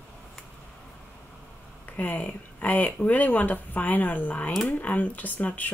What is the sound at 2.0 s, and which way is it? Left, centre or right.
Speech, left.